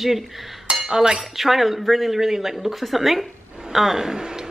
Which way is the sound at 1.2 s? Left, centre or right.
Centre.